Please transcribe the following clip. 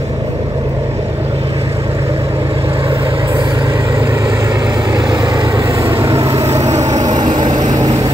(no speech)